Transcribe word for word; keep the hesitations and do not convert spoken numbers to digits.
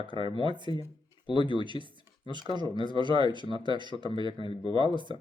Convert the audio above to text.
Чакра емоції, плодючість. Ну ж кажу, незважаючи на те, що там би як не відбувалося,